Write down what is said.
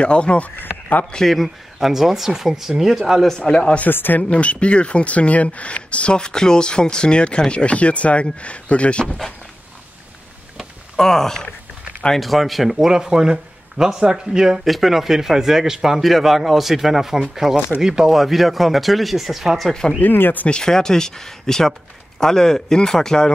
Hier auch noch abkleben. Ansonsten funktioniert alles, alle Assistenten im Spiegel funktionieren, Soft Close funktioniert, kann ich euch hier zeigen. Wirklich, oh, ein Träumchen, oder Freunde? Was sagt ihr? Ich bin auf jeden Fall sehr gespannt, wie der Wagen aussieht, wenn er vom Karosseriebauer wiederkommt. Natürlich ist das Fahrzeug von innen jetzt nicht fertig. Ich habe alle Innenverkleidung